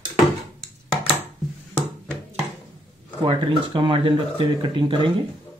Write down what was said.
Quarter inch का margin रखते हुए कटिंग करेंगे।